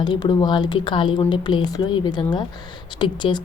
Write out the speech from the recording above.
ఇప్పుడు వాల్కి ఖాళీగా ఉండే ప్లేస్లో ఈ విధంగా స్టిక్ చేసుకో.